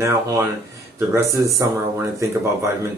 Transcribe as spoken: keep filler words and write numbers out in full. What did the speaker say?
Now on the rest of the summer, I want to think about vitamin.